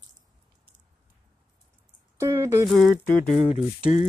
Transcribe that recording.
嘟嘟嘟嘟嘟嘟嘟。